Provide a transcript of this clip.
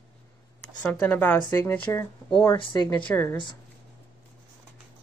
Something about a signature or signatures.